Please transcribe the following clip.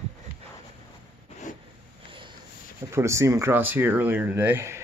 I put a seam across here earlier today.